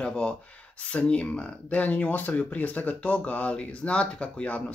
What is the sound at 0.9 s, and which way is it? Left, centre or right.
Speech, left.